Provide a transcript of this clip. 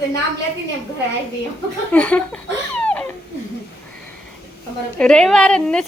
નામ લેતી ને એમ ઘરે આવી ગઈ. રવિવાર જ.